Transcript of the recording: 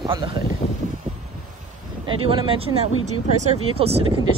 on the hood. I do want to mention that we do price our vehicles to the condition.